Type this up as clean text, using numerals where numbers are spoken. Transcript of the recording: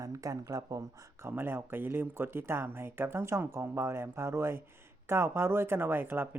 กันครับผม เข้ามาแล้วก็อย่าลืมกดติดตามให้กับทั้งช่องของบ่าวแหลมพารวยก้าวพารวยกันเอาไว้ครับ